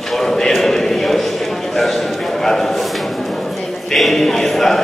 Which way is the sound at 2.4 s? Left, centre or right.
Centre.